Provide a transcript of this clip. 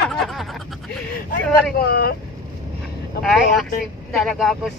Ay, nako. Ay, accept talaga ako.